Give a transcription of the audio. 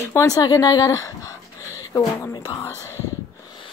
One second, I gotta... It won't let me pause.